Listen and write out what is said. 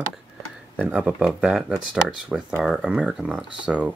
Then up above that, that starts with our American locks. So